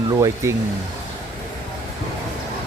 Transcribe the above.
รวยจริง